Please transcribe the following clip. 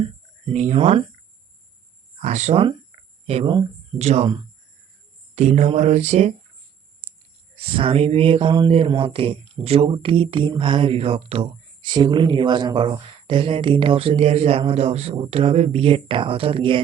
নিয়ন, আসন এবং যম। 3 নম্বর হচ্ছে স্বামী বিবেকানন্দের মতে যোগটি তিন ভাগে বিভক্ত, সেগুলি নির্বাচন করো। এখানে তিনটা অপশন দেওয়া রয়েছে, তার মধ্যে উত্তর হবে বিয়েরটা, অর্থাৎ জ্ঞান।